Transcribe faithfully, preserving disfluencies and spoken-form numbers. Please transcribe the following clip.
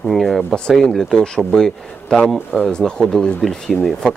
басейн для того, щоб там знаходились дельфіни.